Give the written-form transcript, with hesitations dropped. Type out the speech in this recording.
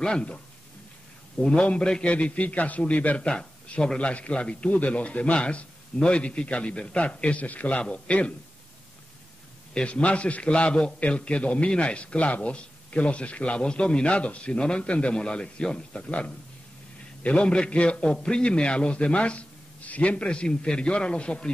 Hablando. Un hombre que edifica su libertad sobre la esclavitud de los demás no edifica libertad, es esclavo él. Es más esclavo el que domina esclavos que los esclavos dominados. Si no, no entendemos la lección, está claro. El hombre que oprime a los demás siempre es inferior a los oprimidos.